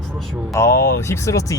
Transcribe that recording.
프로쇼. 아, hip thrust.